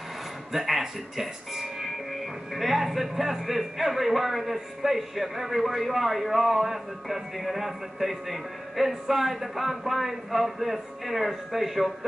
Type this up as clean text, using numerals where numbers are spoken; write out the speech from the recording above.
The acid tests. The acid test is everywhere in this spaceship. Everywhere you are, you're all acid testing and acid tasting inside the confines of this interspatial.